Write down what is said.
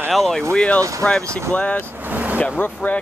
Alloy wheels, privacy glass, got roof rack.